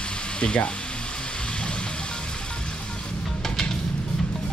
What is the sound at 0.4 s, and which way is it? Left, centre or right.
Speech, left.